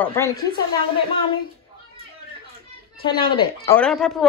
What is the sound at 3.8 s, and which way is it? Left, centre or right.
Speech, centre.